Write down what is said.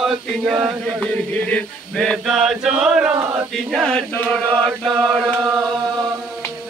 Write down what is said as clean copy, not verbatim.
ᱛᱤᱧᱟ ᱦᱤᱰᱤᱨ ᱦᱤᱰᱤᱨ, ᱢᱮᱫ ᱫᱟᱜ ᱡᱚᱨᱚ ᱛᱤᱧᱟ ᱴᱚᱲᱚ ᱴᱚᱲᱚ᱾